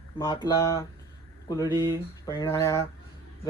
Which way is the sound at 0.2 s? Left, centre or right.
Centre.